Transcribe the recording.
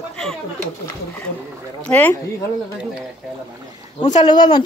¿Eh? Sí, jálale, recio. Un saludo a don